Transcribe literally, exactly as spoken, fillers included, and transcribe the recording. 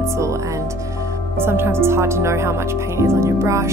And sometimes it's hard to know how much paint is on your brush.